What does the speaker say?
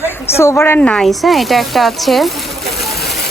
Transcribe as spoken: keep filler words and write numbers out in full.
Sober and nice. হ্যাঁ, এটা একটা আছে।